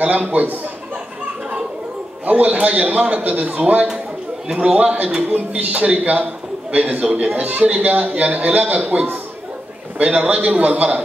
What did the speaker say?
كلام كويس. أول حاجة المعنى بتاع الزواج نمرة واحد يكون في شركة بين الزوجين. الشركة يعني علاقة كويس بين الرجل والمرأة.